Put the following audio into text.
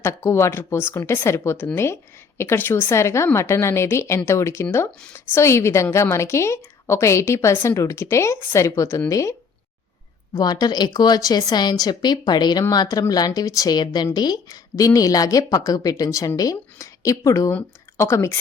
తక్కువ వాటర్ పోసుకుంటే సరిపోతుంది. ఇక్కడ చూసారుగా మటన్ అనేది ఎంత ఉడికిందో. సో ఈ విధంగా మనకి ఒక 80% ఉడికితే సరిపోతుంది. వాటర్ ఎక్కువ వచ్చేసాయని చెప్పి పడేయడం మాత్రం లాంటివి చేయొద్దండి. దీన్ని ఇలాగే పక్కకు పెట్టించండి. ఇప్పుడు ఒక మిక్సీ